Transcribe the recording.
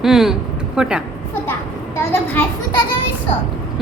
ফোঁটা। ফোঁটা। তাহলে ভাই ফোঁটা যাবে।